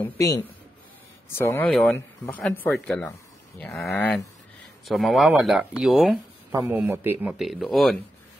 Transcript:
Yung pink. So, ngayon, back and forth ka lang. Yan. So, mawawala yung pamumuti-muti doon.